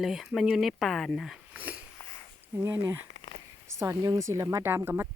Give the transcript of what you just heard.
เลย มันอยู่ในป่าน่ะ อย่างเงี้ยเนี่ย สอนอยุงสิละมาดามก็มา